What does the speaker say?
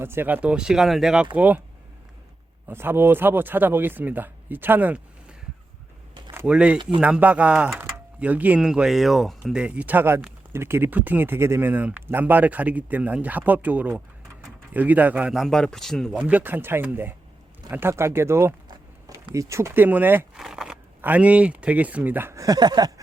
제가 또 시간을 내 갖고 사보사보 찾아보겠습니다. 이 차는 원래 이 남바가 여기에 있는 거예요. 근데 이 차가 이렇게 리프팅이 되게 되면은 남바를 가리기 때문에 완전 합법적으로 여기다가 남바를 붙이는 완벽한 차인데, 안타깝게도 이 축 때문에 아니 되겠습니다.